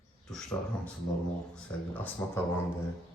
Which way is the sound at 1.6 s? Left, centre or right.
Centre.